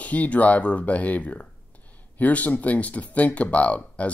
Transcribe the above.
Key driver of behavior. Here's some things to think about as